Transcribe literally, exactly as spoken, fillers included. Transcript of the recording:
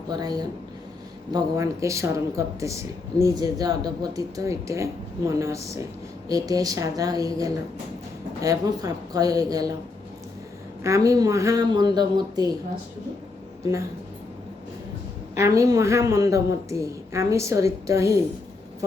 পরায়ণ ভগবানকে স্মরণ করতেছে, নিজে যে অধপতিত এটা মনে হচ্ছে, এটাই সাজা হয়ে গেল এবং পাপ ক্ষয় হয়ে গেল। আমি মহামন্দমতি না, আমি মহামন্দমতি, আমি চরিত্রহীন।